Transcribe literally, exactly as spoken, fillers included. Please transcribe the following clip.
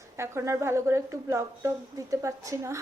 এখন আর ভালো করে একটু ব্লগ টক দিতে পারছি না।